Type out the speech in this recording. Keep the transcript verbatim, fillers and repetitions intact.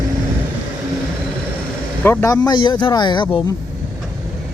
รถดำไม่เยอะเท่าไหร่ครับผม